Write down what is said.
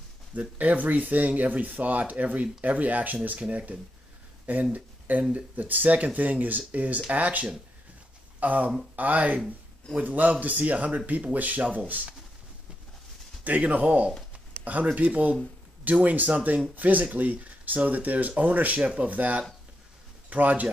That everything, every thought, every action is connected. And the second thing is action. I would love to see 100 people with shovels digging a hole, 100 people doing something physically so that there's ownership of that project.